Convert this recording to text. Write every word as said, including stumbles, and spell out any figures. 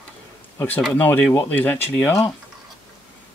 Like I said, I've got no idea what these actually are.